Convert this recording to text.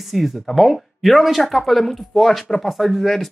Precisa, tá bom? Geralmente a capa é muito forte para passagens aéreas.